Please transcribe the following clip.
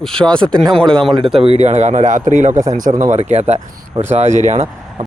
വിശ്വാസത്തിന്റെ മുകളിൽ നമ്മളെടുത്ത വീഡിയോ ആണ്. കാരണം രാത്രിയിലൊക്കെ സെൻസറൊന്നും വർക്ക് ചെയ്യാത്ത ഒരു സാഹചര്യമാണ്.